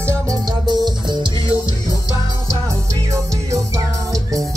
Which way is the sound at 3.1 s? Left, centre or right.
Right.